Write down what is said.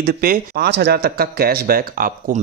पे 5000 तक का कैशबैक आपको।